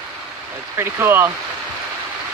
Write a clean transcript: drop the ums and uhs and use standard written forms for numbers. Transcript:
It's pretty cool.